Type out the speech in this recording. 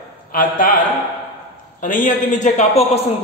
આ તાર અને અહીંયા તમે જે કાપો પસંદ.